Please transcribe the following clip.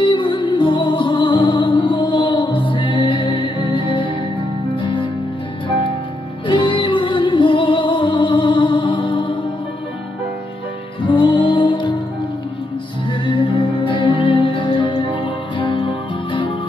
님은 먼 곳에, 님은 먼 곳에.